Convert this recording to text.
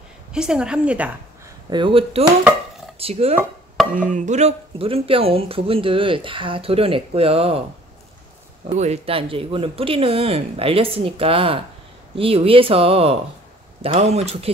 회생을 합니다. 요것도 지금 무름병 온 부분들 다 도려냈고요. 그리고 일단 이제 이거는 뿌리는 말렸으니까 이 위에서 나오면 좋겠.